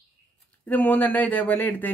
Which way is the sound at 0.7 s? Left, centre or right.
Left.